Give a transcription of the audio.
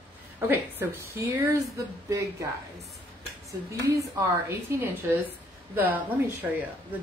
Okay, so here's the big guys. So these are 18 inches. Let me show you. The